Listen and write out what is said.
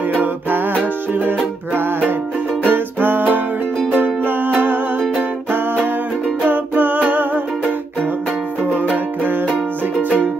Your passion and pride. There's power in the blood, power in the blood. Come for a cleansing to